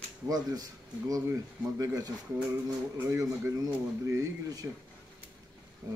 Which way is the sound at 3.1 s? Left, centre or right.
Right.